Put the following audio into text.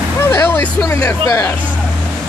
How the hell are they swimming that fast?